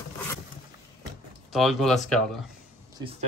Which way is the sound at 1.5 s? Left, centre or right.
Centre.